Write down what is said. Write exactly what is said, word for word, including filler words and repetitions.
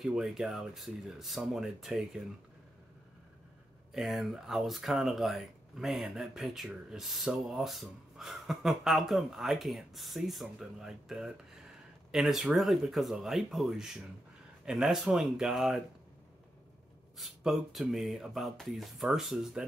Way galaxy that someone had taken. And I was kind of like, man, that picture is so awesome. How come I can't see something like that? And it's really because of light pollution. And that's when God spoke to me about these verses that